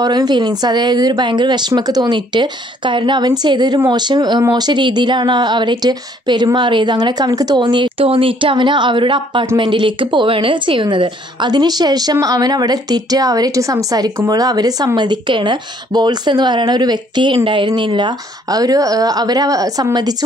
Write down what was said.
സോറോയും feelings, അതായത് ഒരു ഭയങ്കര വിഷമമൊക്കെ തോന്നിയിട്ട്, കാരണം അവൻ ചെയ്തൊരു മോശം രീതിയിലാണ് അവരായിട്ട് പെരുമാറിയത്. അങ്ങനെയൊക്കെ അവനക്ക് തോന്നിയിട്ട് അവൻ അവരുടെ അപ്പാർട്ട്മെൻറ്റിലേക്ക് പോവുകയാണ് ചെയ്യുന്നത്. അതിനുശേഷം അവൻ അവിടെ എത്തിയിട്ട് അവരായിട്ട് സംസാരിക്കുമ്പോൾ അവർ സമ്മതിക്കുകയാണ്, ബോൾസ് എന്ന് പറയുന്ന ഒരു വ്യക്തി ഉണ്ടായിരുന്നില്ല, അവരെ സമ്മതിച്ചു.